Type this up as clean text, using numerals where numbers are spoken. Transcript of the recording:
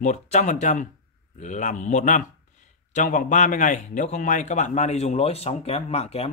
100% là một năm. Trong vòng 30 ngày, nếu không may các bạn mang đi dùng lỗi, sóng kém, mạng kém.